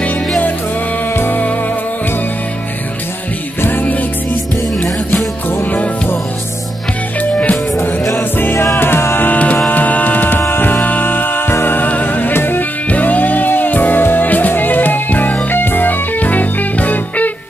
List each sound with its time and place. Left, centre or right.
1.1 s music: left
3.6 s music: left
7.2 s music: left
8.2 s music: left
9.3 s music: left